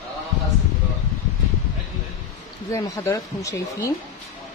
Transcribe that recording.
زي ما حضراتكم شايفين.